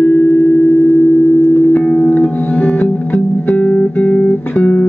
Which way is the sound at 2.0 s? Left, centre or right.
Left.